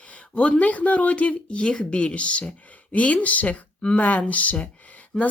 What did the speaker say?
В одних народів їх більше, в інших менше.